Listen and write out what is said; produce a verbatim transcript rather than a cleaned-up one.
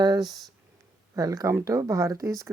Welcome to Bharathi's.